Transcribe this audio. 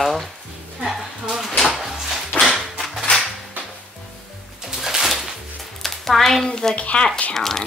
Find the cat challenge.